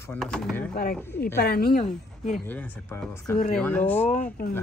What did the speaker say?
Y para niños, miren. Miren, para los su reloj.